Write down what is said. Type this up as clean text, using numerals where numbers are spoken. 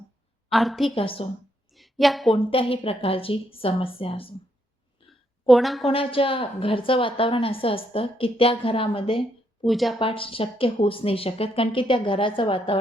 आर्थिक असो, या कोणत्याही प्रकारची समस्या असो. कोणाकोणाच्या घरचं वातावरण असं असतं की त्या घरामध्ये पूजापाठ शक्य होऊच नाही शकत, कारण की त्या घराचं वातावरण.